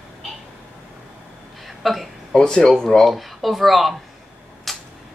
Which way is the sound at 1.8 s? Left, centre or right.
Centre.